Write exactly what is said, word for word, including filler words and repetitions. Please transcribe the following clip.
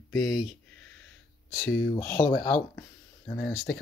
be to hollow it out and then stick